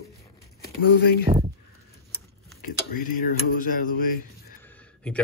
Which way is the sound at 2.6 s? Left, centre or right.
Left.